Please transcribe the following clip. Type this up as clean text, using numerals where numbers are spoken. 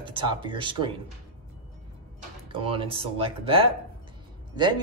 At the top of your screen. Go on and select that. Then